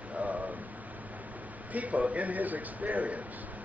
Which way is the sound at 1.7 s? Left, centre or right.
Right.